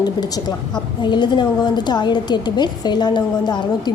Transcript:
கண்டுபிடிச்சிக்கலாம். எழுதினவங்க வந்துட்டு 1008 பேர், ஃபெயிலானவங்க வந்து 600.